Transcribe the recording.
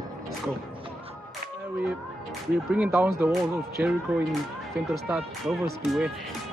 Let's go. We're bringing down the walls of Jericho in Venterstad. Rovers beware.